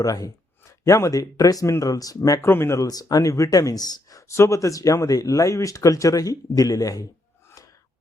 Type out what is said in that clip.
आहे. यामध्ये trace minerals, macro minerals आणि व्हिटॅमिन्स सोबतच यामध्ये लाईव्ह यीस्ट कल्चरही दिलेले आहे.